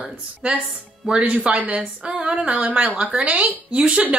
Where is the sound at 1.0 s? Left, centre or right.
Centre.